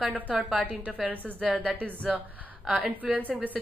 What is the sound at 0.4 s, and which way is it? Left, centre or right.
Speech, centre.